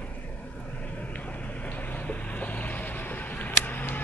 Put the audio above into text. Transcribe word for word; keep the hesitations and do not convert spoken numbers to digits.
(no speech)